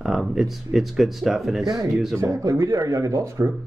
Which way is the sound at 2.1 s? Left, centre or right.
Right.